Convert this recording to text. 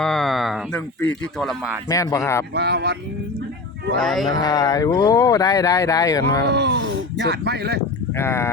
1 ปีที่ทรมาน แม่นบ่ครับ มาวัน วันไทยโอ้ได้ได้ได้กันมา ญาติไม่เลย